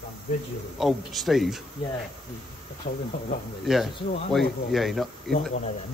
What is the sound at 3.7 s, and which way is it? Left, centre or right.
Speech, centre.